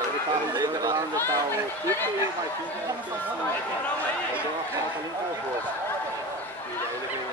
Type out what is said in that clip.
Ele tava lá onde tá o Kiko e o Marquinhos tava aqui assim. Aí deu uma falta ali no Calvoso. E daí ele veio.